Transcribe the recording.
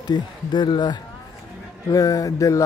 Della